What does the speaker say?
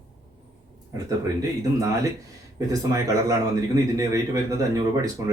അടുത്ത പ്രിന്റ്. ഇതും നാല് വ്യത്യസ്തമായ കളറിലാണ് വന്നിരിക്കുന്നത്. ഇതിന്റെ റേറ്റ് വരുന്നത് 500 രൂപ. ഡിസ്കൗണ്ട്.